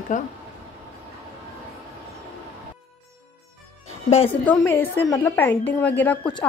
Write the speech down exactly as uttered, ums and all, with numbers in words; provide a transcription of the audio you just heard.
का। वैसे तो मेरे से मतलब पेंटिंग वगैरह कुछ।